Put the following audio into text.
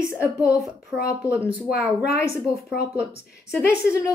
Above problems. Wow, rise above problems. So this is another